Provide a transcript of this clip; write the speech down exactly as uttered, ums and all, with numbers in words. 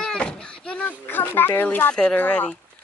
You know, come back and Can barely fit drop the car. already.